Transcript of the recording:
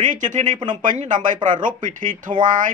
រាជធានីភ្នំពេញ ដើម្បីប្រារព្ធពិធីថ្វាយ